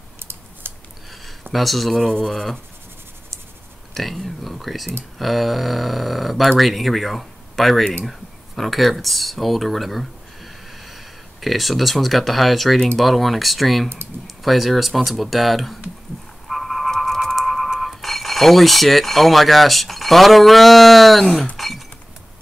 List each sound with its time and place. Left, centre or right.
0.7 s a sound: right
1.5 s mechanisms: centre
3.9 s mechanisms: centre
6.6 s speech: centre
11.4 s mechanisms: centre
14.2 s speech: centre
15.0 s mechanisms: centre
16.4 s sonar: centre
17.7 s mechanisms: centre
21.5 s rodents: centre